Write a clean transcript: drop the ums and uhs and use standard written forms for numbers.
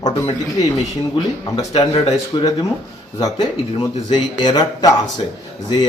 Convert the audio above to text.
automatically এই মেশিনগুলি আমরা standardise করে দেবো, যাতে এটির মধ্যে যেই এরারটা আছে, যে